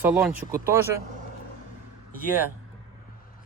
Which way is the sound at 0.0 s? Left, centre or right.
Centre.